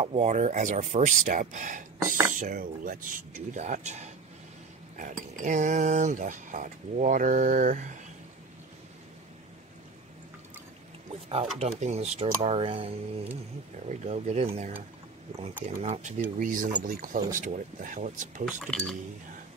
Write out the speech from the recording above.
Water as our first step. So let's do that. Adding in the hot water without dumping the stir bar in. There we go, get in there. We want the amount to be reasonably close to what the hell it's supposed to be.